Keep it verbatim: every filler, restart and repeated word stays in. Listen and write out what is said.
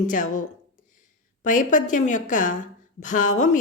పై పద్యం యొక్క భావం.